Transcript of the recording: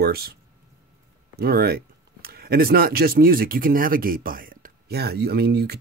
Worse. All right. And it's not just music. You can navigate by it. Yeah, I mean, you could.